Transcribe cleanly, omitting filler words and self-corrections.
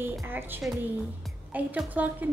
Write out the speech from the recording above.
Actually 8 o'clock in